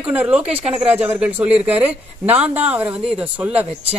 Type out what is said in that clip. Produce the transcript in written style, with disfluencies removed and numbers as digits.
இயக்குனர் லோகேஷ் கனகராஜ் அவர்கள் சொல்லியிருக்காரு, நான் தான் அவரை வந்து இதை சொல்ல வச்சேன்.